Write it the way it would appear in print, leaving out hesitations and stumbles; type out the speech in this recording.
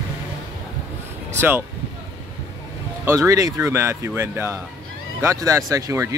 So, I was reading through Matthew and got to that section where